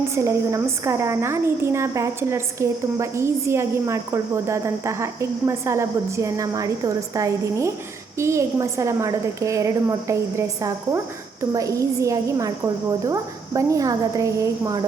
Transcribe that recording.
Friends, ಎಲ್ಲರಿಗೂ ನಮಸ್ಕಾರ. ನಾನು ಈ ದಿನ ಬ್ಯಾಚುಲರ್ಸ್ಗೆ ತುಂಬ ಈಸಿಯಾಗಿ ಮಾಡ್ಕೊಳ್ಬೋದಾದಂತಹ ಎಗ್ ಮಸಾಲ ಬುರ್ಜಿಯನ್ನು ಮಾಡಿ ತೋರಿಸ್ತಾ ಇದ್ದೀನಿ. ಈ ಎಗ್ ಮಸಾಲ ಮಾಡೋದಕ್ಕೆ 2 ಮೊಟ್ಟೆ ಇದ್ದರೆ ಸಾಕು, ತುಂಬ ಈಸಿಯಾಗಿ ಮಾಡ್ಕೊಳ್ಬೋದು. ಬನ್ನಿ ಹಾಗಾದರೆ ಹೇಗೆ ಮಾಡೋದು.